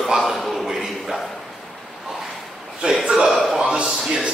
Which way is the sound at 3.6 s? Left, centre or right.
Centre.